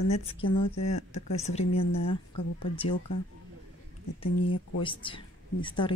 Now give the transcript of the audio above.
Нецке, но это такая современная как бы подделка. Это не кость, не старый.